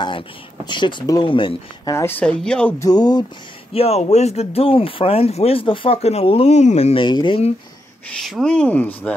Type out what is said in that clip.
Shit's blooming. And I say, yo, dude, yo, where's the doom, friend? Where's the fucking illuminating shrooms then?